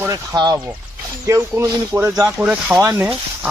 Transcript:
করে খাওয়াবো। কেউ কোনোদিন করে যা করে খাওয়ায় নে।